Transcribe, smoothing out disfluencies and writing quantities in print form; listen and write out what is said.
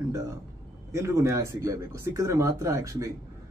And ಎಲ್ರಿಗೂ ನ್ಯಾಯ ಸಿಗಲೇಬೇಕು. ಸಿಕ್ಕಿದ್ರೆ ಮಾತ್ರ ಆ್ಯಕ್ಚುಲಿ.